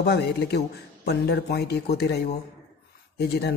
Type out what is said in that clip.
આવે એટલે કેવું 15.71 આવ્યો. એ જ રીતના.